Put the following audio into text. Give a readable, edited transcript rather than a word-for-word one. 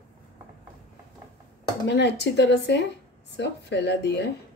मैंने अच्छी तरह से सब फैला दिया है।